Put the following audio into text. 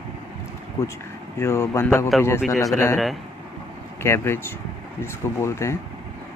कुछ जो बंदा गोभी जैसा लग रहा है, कैबेज जिसको बोलते हैं।